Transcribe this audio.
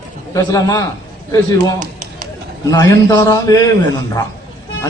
பேசலாமா? பேசிடுவோம். நயன்தாராவே வேணுன்றான்.